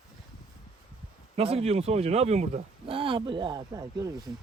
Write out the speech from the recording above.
Nasıl gidiyor Mustafa amca? Ne yapıyorsun burada? Ne yapıyor ya? Görüyorsun.